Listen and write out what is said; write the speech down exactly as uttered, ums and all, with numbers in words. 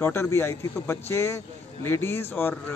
Daughter भी आई थी। तो बच्चे, लेडीज़ और।